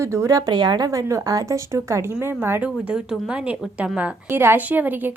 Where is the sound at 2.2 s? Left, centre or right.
Right.